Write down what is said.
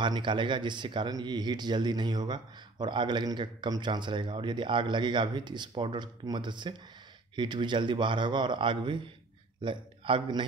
निकालेगा, जिसके कारण ये हीट जल्दी नहीं होगा और आग लगने का कम चांस रहेगा। और यदि आग लगेगा भी तो इस पाउडर की मदद से हीट भी जल्दी बाहर होगा और आग नहीं।